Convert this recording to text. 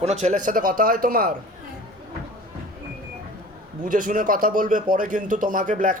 কোনো ছেলের সাথে কথা হয় তোমার? বুঝে শুনে কথা বলবে, পরে কিন্তু তোমাকে ব্ল্যাক।